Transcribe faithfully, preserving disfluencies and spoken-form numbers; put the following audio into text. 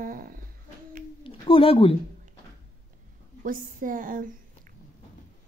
قولها قولي. والس.